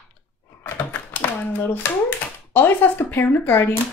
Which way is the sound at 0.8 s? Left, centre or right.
Left.